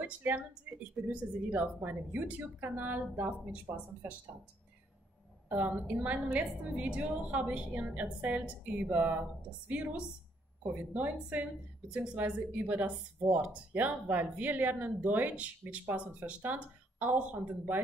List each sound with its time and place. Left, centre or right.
0.0 s speech: right
5.5 s a woman's voice: right